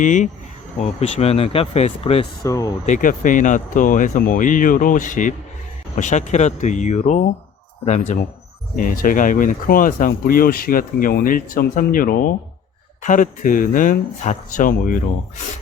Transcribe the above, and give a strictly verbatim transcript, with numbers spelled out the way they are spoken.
뭐 보시면은 카페 에스프레소, decaffeinato 해서 뭐 일 유로 십, 뭐 샤케라또 이 유로, 그 다음에 이제 뭐 예, 저희가 알고 있는 크로아상 브리오시 같은 경우는 일 점 삼 유로, 타르트는 사 점 오 유로.